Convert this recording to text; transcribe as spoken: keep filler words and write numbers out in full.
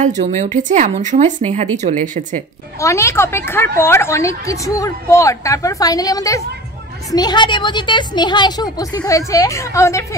জমে উঠেছে, এমন সময় স্নেহাদি চলে এসেছে। অনেক অপেক্ষার পর, অনেক কিছুর পর, তারপর ফাইনালি আমাদের স্নেহা দেবজিতের স্নেহা এসে উপস্থিত হয়েছে আমাদের।